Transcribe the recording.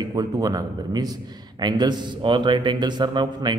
Equal to one another, means angles, all right angles are now 90.